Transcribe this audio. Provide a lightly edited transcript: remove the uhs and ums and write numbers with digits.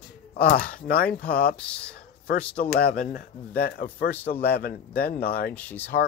9 pups, first 11, then 9. She's heart.